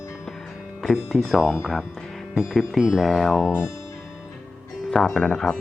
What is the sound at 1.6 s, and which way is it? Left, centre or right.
Speech, centre.